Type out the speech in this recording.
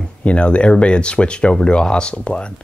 You know, everybody had switched over to a Hasselblad.